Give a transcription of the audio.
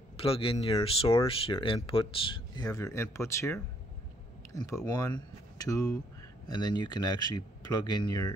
Plug in your source, your inputs. You have your inputs here. Input 1, 2, and then you can actually plug in your